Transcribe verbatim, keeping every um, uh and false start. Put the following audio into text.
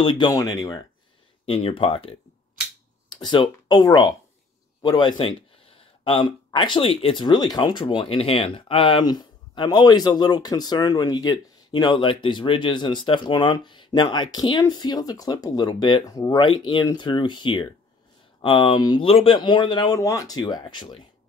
Really going anywhere in your pocket. So overall, what do I think? Um, actually, it's really comfortable in hand. Um, I'm always a little concerned when you get, you know, like these ridges and stuff going on. Now, I can feel the clip a little bit right in through here. Um, a little bit more than I would want to, actually.